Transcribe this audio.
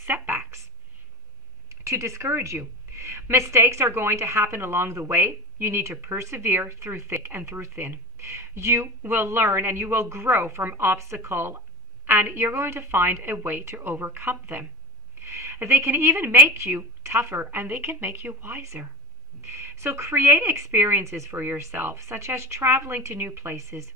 Setbacks to discourage you. Mistakes are going to happen along the way. You need to persevere through thick and through thin. You will learn and you will grow from obstacle, and you're going to find a way to overcome them. They can even make you tougher and they can make you wiser. So create experiences for yourself, such as traveling to new places,